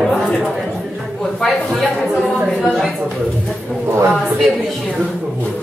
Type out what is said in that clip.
Вот, поэтому я хотела вам предложить следующее.